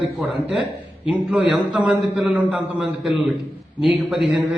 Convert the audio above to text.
కూడా, అంటే ఇంట్లో ఎంతమంది పిల్లలు ఉంటే అంతమంది పిల్లలకి, నీకు 15,000.